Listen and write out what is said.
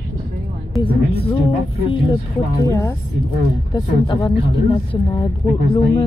Hier sind so viele Proteas. Das sind aber nicht die Nationalblumen.